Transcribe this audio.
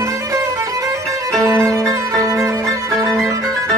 (no speech)